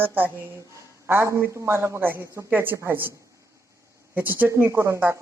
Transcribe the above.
आहे. आज मी तुम्हाला बघा ही चुक्याची भाजी, ह्याची चटणी करून दाखव.